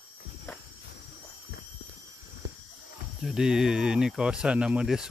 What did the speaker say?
Jadi ini kawasan nama dia.